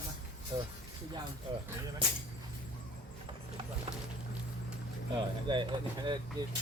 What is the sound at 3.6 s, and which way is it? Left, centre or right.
Speech, centre.